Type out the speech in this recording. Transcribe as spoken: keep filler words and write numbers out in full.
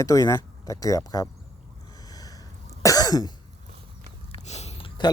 ตุ้ยนะ แต่เกือบครับ ถ้า